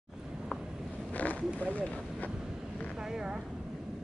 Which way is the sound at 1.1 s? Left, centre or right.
Left.